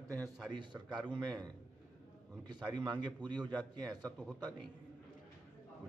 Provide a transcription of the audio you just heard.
हैं सारी सरकारों में उनकी सारी मांगें पूरी हो जाती हैं, ऐसा तो होता नहीं है।